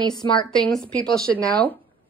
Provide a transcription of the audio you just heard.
Any smart things people should know?